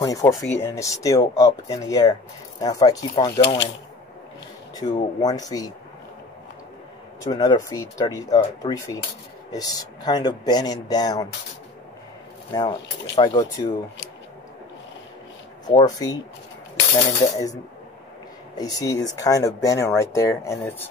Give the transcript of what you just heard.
24 feet, and it's still up in the air. Now if I keep on going to 1 feet, to another feet, 3 feet, it's kind of bending down. Now if I go to 4 feet, it's bending down, you see it's kind of bending right there, and it's